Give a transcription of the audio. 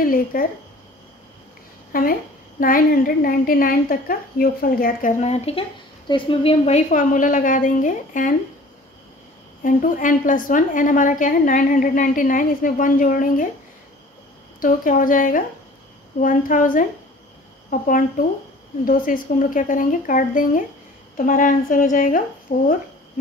लेकर हमें 999 तक का योगफल ज्ञात करना है, ठीक है। तो इसमें भी हम वही फार्मूला लगा देंगे, n into n plus 1। n हमारा क्या है 999, इसमें 1 जोड़ेंगे तो क्या हो जाएगा 1000 अपॉन 2, 2 से इसको हम लोग क्या करेंगे काट देंगे, तो हमारा आंसर हो जाएगा 4।